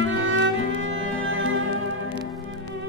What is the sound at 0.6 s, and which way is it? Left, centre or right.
Music, left.